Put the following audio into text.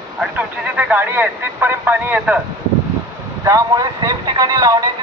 आणि तुमची जिथे गाडी आहे तिथपर्यंत पाणी येतं. त्यामुळे सेफ ठिकाणी लावण्याची.